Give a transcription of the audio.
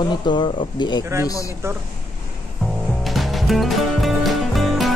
Monitor of the ECDIS. Monitor.